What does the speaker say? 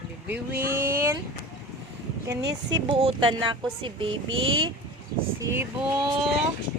Baby Win. Kani si buutan na ako si baby. Sibo.